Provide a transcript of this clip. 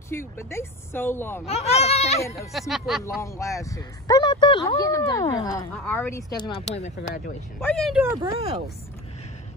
Cute, but they so long. I'm not a fan of super long lashes. They not that long. I'm getting them done for, I already scheduled my appointment for graduation. Why you ain't do our brows?